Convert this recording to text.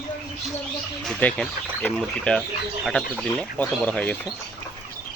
দেখেন এই মুরগিটা 78 দিনে কত বড় হয়ে গেছে।